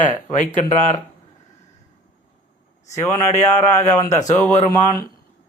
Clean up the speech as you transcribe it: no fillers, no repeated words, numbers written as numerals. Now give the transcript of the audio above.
வைக்கின்றார். சிவனடியாராக வந்த சிவபெருமான்.